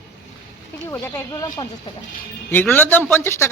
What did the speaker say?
ঠিকই বলছি, একটা এগরোল 50 টাকা। এগুলোর দাম 50 টাকা।